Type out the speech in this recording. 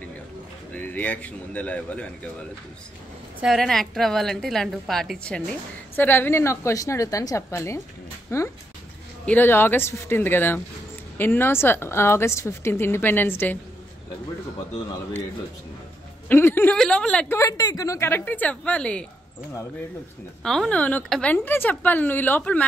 Reaction ముందు ఎలా ఇవ్వాలి, వెనక ఇవ్వాలి తెలుస్తుంది. సో ఎవరైనా యాక్టర్ అవ్వాలంటే ఇలాంటివి పాటించండి. సో రవి, నేను ఒక క్వశ్చన్ అడుగుతాను, చెప్పాలి. ఈరోజు ఆగస్ట్ 15 కదా, ఎన్నో August 15 independence day? లెక్క పెట్టుకో, 1947లో వచ్చింది. నువ్వు లోపల లెక్క పెట్టే, నువ్వు కరెక్ట్గా చెప్పాలి. 1947లో వచ్చింది కదా. అవును, నువ్వు వెంటనే చెప్పాలి. నువ్వు ఈ లోపల.